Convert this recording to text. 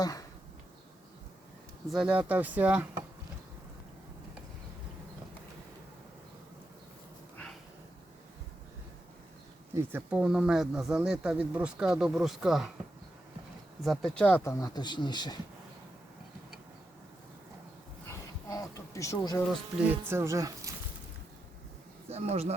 Залята вся. Дивіться, повномедна, залита від бруска до бруска. Запечатана, точніше. О, тут пішов вже розпліт, це можна.